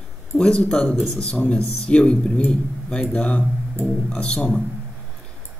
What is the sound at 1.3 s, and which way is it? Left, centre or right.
A man's voice, left.